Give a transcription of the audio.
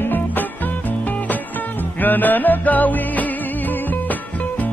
Nga nanagawit.